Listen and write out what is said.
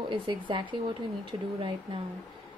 Is exactly what we need to do right now.